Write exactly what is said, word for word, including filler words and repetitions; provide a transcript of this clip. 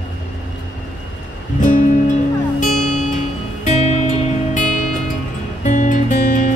(no speech)